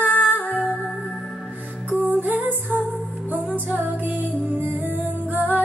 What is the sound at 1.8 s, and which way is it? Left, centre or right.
Music, right.